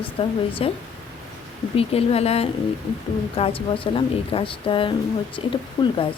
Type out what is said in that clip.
হয়ে যায়। বিকেলবেলা একটু গাছ বসালাম। এই গাছটা হচ্ছে, এটা ফুল গাছ।